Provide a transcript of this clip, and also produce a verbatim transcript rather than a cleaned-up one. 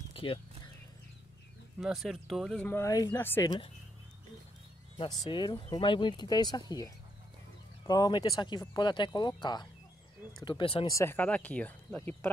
Aqui, ó. Nasceram todas, mas nasceram, né? Nasceram. O mais bonito que tem é isso aqui, ó. Provavelmente esse aqui pode até colocar. Eu tô pensando em cercar daqui, ó. Daqui pra